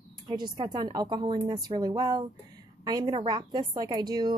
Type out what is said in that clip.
I just got done alcoholing this really well. I am going to wrap this like I do